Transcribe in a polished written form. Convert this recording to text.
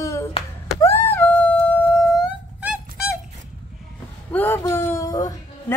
Bubu.